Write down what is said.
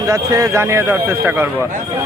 যাচ্ছে জানিয়ে দেওয়ার চেষ্টা করব।